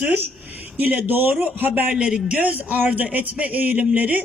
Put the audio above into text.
ile doğru haberleri göz ardı etme eğilimleri.